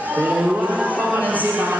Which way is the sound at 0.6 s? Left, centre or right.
Right.